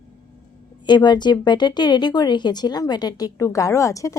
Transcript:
এবার যে ব্যাটারটি রেডি করে রেখেছিলাম, ব্যাটারটি একটু গাঢ় আছে, তাই।